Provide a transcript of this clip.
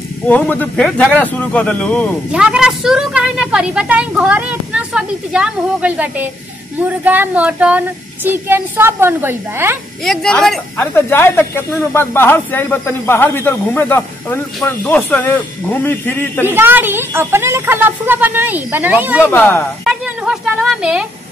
ओहू में तो फिर झगड़ा शुरू कर देलू। झगड़ा शुरू काहे ना करी बताई, घरे इतना सब इंतजाम हो गइल बाटे, मुर्गा मटन चिकन सब बन गइल बा। 1 जनवरी। अरे तो जाए त कितने दिन बाद बाहर से आइल बा, तनी बाहर भीतर घूमे द, अपन दोस्त संगे घूमी फिरी तनी। बिगाड़ी अपने लेखा लफुआ बनाई बनाई। लफुआ बा। हॉस्टलवा में।